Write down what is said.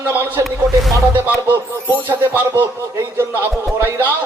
মানুষের নিকটে পাঠাতে পারবো, পৌঁছাতে পারবো। এই জন্য আবু হুরায়রা।